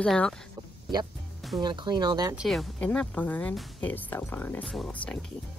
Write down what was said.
Out. Yep, I'm gonna clean all that too. Isn't that fun? It is so fun. It's a little stinky.